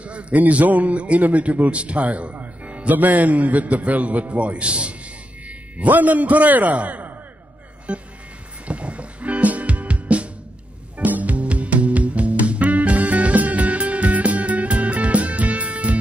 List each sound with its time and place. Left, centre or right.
0.0 s a man's voice: right
5.9 s a man's voice: right
8.6 s music: right